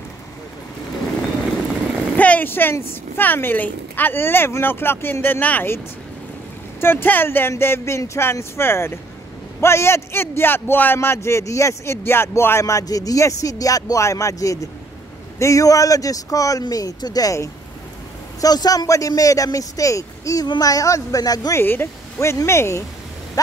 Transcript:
Patient's family at 11 o'clock in the night to tell them they've been transferred. But yet, idiot boy Majid, yes, idiot boy Majid, yes, idiot boy Majid. The urologist called me today. So somebody made a mistake. Even my husband agreed with me.